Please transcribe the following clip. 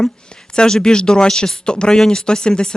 Це вже більш дорожче, в районі 170.